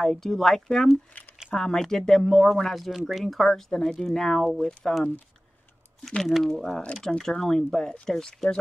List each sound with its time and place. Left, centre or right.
0.0 s speech: centre
0.6 s speech: centre
6.0 s speech: centre